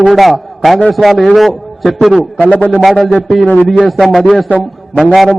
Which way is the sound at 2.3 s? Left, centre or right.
Left.